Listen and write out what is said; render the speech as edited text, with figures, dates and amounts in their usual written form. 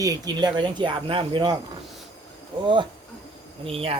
กินแล้วก็ยังที่อาบน้ำพี่น้อง โอ้ย มันนี่ยาก